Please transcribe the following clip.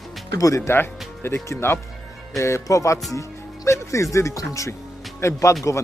People dey die, dem dey kidnap, poverty, many things dey the country, and bad governance.